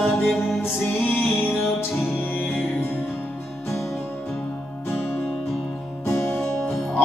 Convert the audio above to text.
I didn't see no tears.